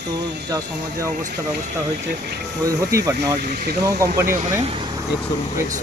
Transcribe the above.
তো যা সমাজের অবস্থা ব্যবস্থা হয়েছে, ওই হতেই পারে নেওয়ার জিনিস, সেখানেও কোম্পানি ওখানে এক্স।